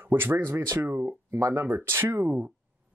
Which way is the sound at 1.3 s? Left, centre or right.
Right.